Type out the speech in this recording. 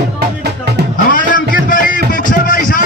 हमारे अंकित भाई, बॉक्सर भाई साहब।